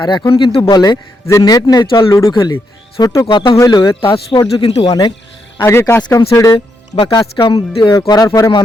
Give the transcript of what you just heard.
আর এখন কিন্তু বলে যে নেট নেই, চল লুডো খেলি। ছোট্ট কথা হইলেও এর তাৎপর্য কিন্তু অনেক। আগে কাজ কাম ছেড়ে বা কাজ কাম করার পরে।